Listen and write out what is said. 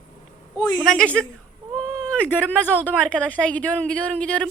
Oy. Buradan geçtik. Oy, görünmez oldum arkadaşlar. Gidiyorum gidiyorum gidiyorum.